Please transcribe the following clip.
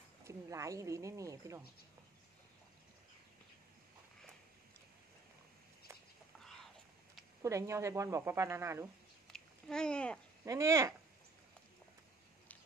กินหลายอีหลีนี่นี่พี่น้อง ผู้ใดเหี่ยวใส่บอลบอกป้าๆ น้าๆ ดู นั่นแหละ นี่นี่